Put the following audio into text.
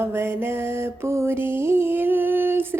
വനപുരിയിൽ.